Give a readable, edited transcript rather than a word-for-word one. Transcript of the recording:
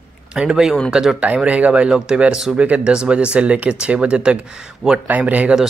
And भाई उनका जो टाइम रहेगा भाई लोग तो यार सुबह के 10 बजे से लेके 6 बजे तक वो टाइम रहेगा।